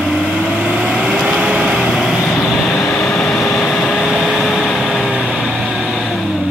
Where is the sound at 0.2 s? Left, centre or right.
Left.